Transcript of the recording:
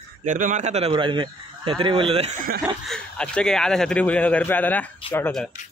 घर पे मार खाता था ब्रो आज मैं, छतरी बोल रहा था। अच्छा के आधा छतरी बोल, घर पे आता ना शॉर्ट होता।